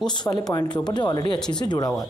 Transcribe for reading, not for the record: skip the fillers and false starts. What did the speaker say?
उस वाले पॉइंट के ऊपर जो ऑलरेडी अच्छे से जुड़ा हुआ।